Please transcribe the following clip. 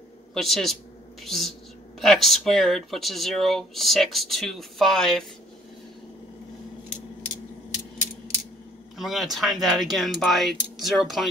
Which is x squared, which is 0.625. And we're going to time that again by 0.